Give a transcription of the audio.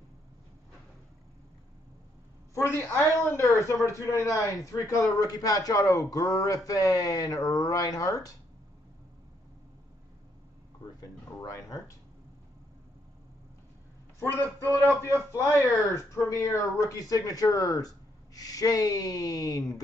For the Islanders, number 299, three-color rookie patch auto, Griffin Reinhart. Griffin Reinhart. For the Philadelphia Flyers, premier rookie signatures, Shane.